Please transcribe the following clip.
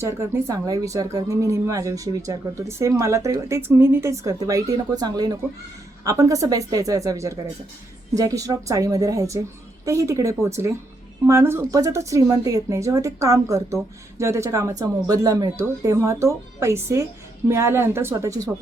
विचार करत नाही, चांगलाही विचार करत नाही. मी नेहमी माझ्याविषयी विचार करतो. ते सेम मला तरी तेच, मी तेच करते. वाईटही नको, चांगलंही नको, आपण कसं बेस्ट द्यायचा याचा विचार करायचा. जॅकी श्रॉफ चाळीमध्ये राहायचे, तेही तिकडे पोहोचले. माणूस उपजतच श्रीमंत येत नाही. जेव्हा ते काम करतो, जेव्हा त्याच्या कामाचा मोबदला मिळतो, तेव्हा तो पैसे मिळाल्यानंतर स्वतःची स्वप्न.